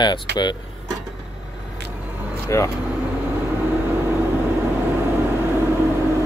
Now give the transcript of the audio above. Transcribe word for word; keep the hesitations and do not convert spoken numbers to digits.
Ask, but yeah.